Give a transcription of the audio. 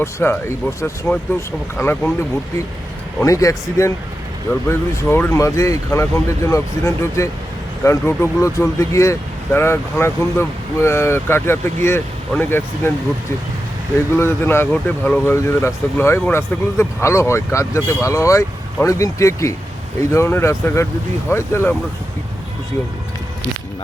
বর্ষা, এই বর্ষার সময় তো সব খানাখন্দে ভর্তি, অনেক অ্যাক্সিডেন্ট। জলপাইগুড়ি শহরের মাঝে এই খানাখন্দের জন্য অ্যাক্সিডেন্ট হচ্ছে, কারণ টোটোগুলো চলতে গিয়ে তারা খানাখন্দ কাটাতে গিয়ে অনেক অ্যাক্সিডেন্ট ঘটছে। তো এগুলো যাতে না ঘটে, ভালোভাবে যাতে রাস্তাগুলো হয় এবং রাস্তাগুলো যাতে ভালো হয়, কাজ যাতে ভালো হয়, অনেকদিন টেকে, এই ধরনের রাস্তাঘাট যদি হয় তাহলে আমরা সত্যি খুশি হব।